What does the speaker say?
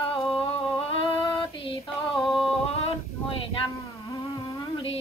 Ti thôn muối nhăm li.